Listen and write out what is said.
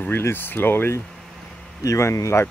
Really slowly, even like